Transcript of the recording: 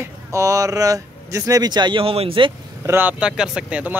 और जिसने भी चाहिए हो वो इनसे राब्ता कर सकते हैं। तो।